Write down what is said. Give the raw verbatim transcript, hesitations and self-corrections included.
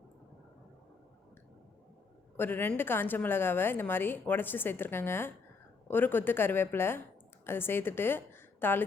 ஒரு ரெண்டு காஞ்ச மிளகாவை இந்த மாதிரி உடச்சி சேர்த்துருக்கேங்க. ஒரு கொத்து கருவேப்பிலை அதை சேர்த்துட்டு தாளி.